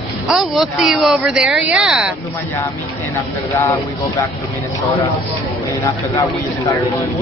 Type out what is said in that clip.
Oh, we'll see you over there, yeah. To Miami, and after that we go back to Minnesota, and after that we start.